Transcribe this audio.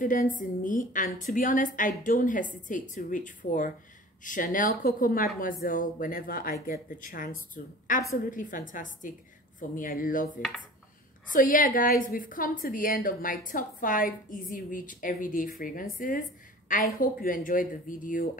Confidence in me, and to be honest, I don't hesitate to reach for Chanel Coco Mademoiselle whenever I get the chance to. Absolutely fantastic for me. I love it. So yeah, guys, we've come to the end of my top 5 easy reach everyday fragrances. I hope you enjoyed the video.